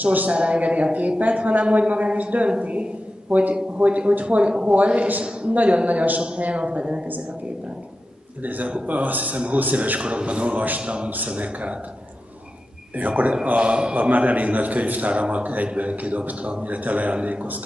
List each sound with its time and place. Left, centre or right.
0.0 s a man's voice: right
0.3 s a man's voice: right
8.4 s a man's voice: right
9.9 s a man's voice: right
12.9 s a man's voice: right
13.6 s a man's voice: right
13.9 s a man's voice: right
16.6 s a man's voice: right